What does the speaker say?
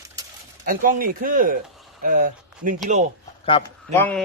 อันกล่องนี่คือ1 กิโล ครับกล่อง